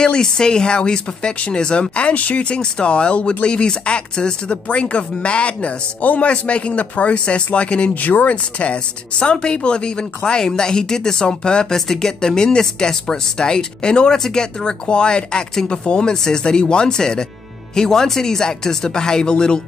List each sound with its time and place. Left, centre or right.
0.0 s speech: centre
7.9 s speech: left; by 19.6 s centre